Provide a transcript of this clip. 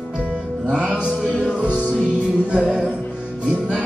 And I still see you there in that.